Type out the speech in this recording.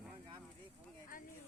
งามอยู่ดีของไง อันนี้